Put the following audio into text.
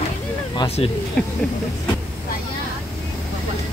Makasih.